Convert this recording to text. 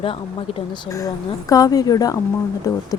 அம்மா கிட்ட வந்து சொல்லுவாங்க. காவேரியோட அம்மா வந்துட்டு ஒத்து.